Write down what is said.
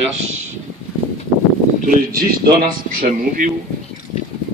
Który dziś do nas przemówił.